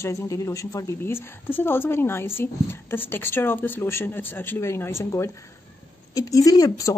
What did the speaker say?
Moisturizing daily lotion for babies. This is also very nice. See this texture of this lotion, it's actually very nice and good. It easily absorbs.